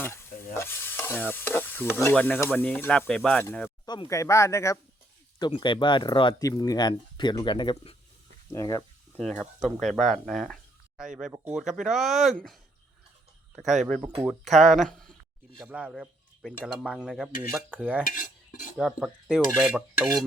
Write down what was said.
นะครับสูตรลวนนะครับ วันนี้ลาบไก่บ้านนะครับ ต้มไก่บ้านนะครับ ต้มไก่บ้านรอทีมงานเพียรลูกกันนะครับ นี่ครับนี่ครับ ต้มไก่บ้านนะฮะไข่ใบมะกรูดครับพี่น้อง ตะไคร้ใบมะกรูดคานะกินกับลาบนะครับเป็นกะละมังนะครับ มีมะเขือ ยอดผักติ้วใบบักตูม